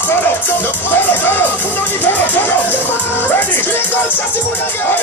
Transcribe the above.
Turn up, turn up, turn up, turn up, turn up. Ready?